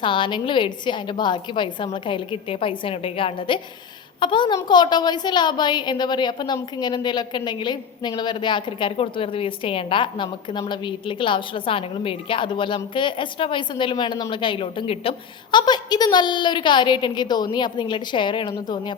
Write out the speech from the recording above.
സാധനങ്ങൾ മേടിച്ച് അതിന്റെ ബാക്കി പൈസ നമ്മളെ കയ്യിൽ കിട്ടിയ പൈസയാണ് ഇവിടെ കാണുന്നത്. അപ്പോൾ നമുക്ക് ഓട്ടോ പൈസ ലാഭമായി, എന്താ പറയുക. അപ്പോൾ നമുക്ക് ഇങ്ങനെ എന്തെങ്കിലുമൊക്കെ ഉണ്ടെങ്കിൽ നിങ്ങൾ വെറുതെ ആക്രിക്കാർ കൊടുത്ത് വെറുതെ വേസ്റ്റ് ചെയ്യേണ്ട. നമുക്ക് നമ്മളെ വീട്ടിലേക്കുള്ള ആവശ്യമുള്ള സാധനങ്ങളും മേടിക്കാം. അതുപോലെ നമുക്ക് എക്സ്ട്രാ പൈസ എന്തെങ്കിലും വേണം നമ്മളെ കയ്യിലോട്ടും കിട്ടും. അപ്പോൾ ഇത് നല്ലൊരു കാര്യമായിട്ട് എനിക്ക് തോന്നി. അപ്പോൾ നിങ്ങളായിട്ട് ഷെയർ ചെയ്യണമെന്ന് തോന്നി.